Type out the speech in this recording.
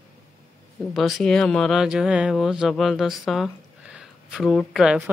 बस ये हमारा जो है वो ज़बरदस्त सा फ्रूट ट्राइफल।